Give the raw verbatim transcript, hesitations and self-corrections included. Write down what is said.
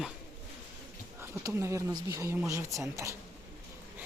А потім, мабуть, збігаю, може, в центр.